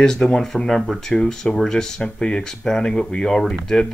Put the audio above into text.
Is the one from number 2, so we're just simply expanding what we already did.